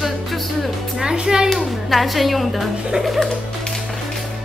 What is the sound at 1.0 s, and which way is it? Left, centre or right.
Speech, right.